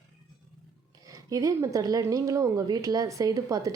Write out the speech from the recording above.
இதே மெத்தடில் நீங்களும் உங்கள் வீட்டில் செய்து பார்த்துட்டு.